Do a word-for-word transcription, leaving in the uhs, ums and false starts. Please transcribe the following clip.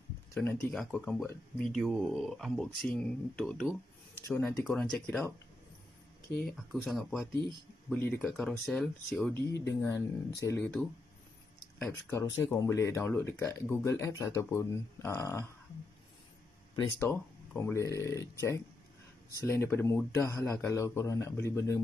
So nanti aku akan buat video unboxing untuk tu. So nanti korang check it out. Okay, aku sangat puas hati beli dekat Carousell C O D dengan seller tu. Apps Carousell korang boleh download dekat Google Apps ataupun uh, Play Store. Korang boleh check. Selain daripada mudah lah kalau korang nak beli benda.